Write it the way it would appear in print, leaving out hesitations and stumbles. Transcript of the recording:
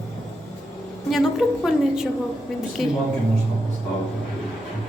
Ні, ну прикольний чого. Він такий. Банки можна поставити.